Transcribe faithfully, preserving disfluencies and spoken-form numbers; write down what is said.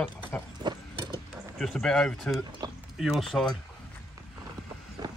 Just a bit over to your side.